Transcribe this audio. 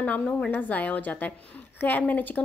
नाम लो वरना ज़ाया हो जाता है। खैर मैंने चिकन।